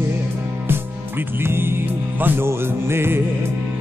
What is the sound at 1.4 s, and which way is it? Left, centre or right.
Music, right.